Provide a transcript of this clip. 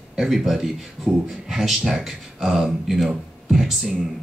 Everybody who hashtag taxing.